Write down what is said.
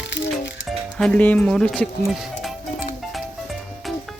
Halil'in moru çıkmış.